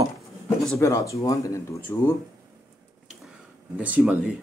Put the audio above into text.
Hmasa berah chuan kan en tur chu decimal hi.